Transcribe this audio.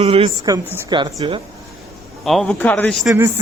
Sıkıntı çıkartıyor. Ama bu kardeşleriniz.